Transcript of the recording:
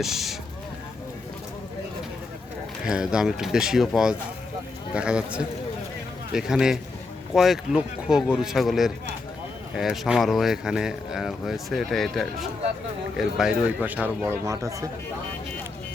হ্যাঁ, দাম একটু বেশিও পাওয়া দেখা যাচ্ছে। এখানে কয়েক লক্ষ গরু ছাগলের সমারোহ এখানে হয়েছে। এটা এটা এর বাইরে ওই পাশে আরো বড় মাঠ আছে।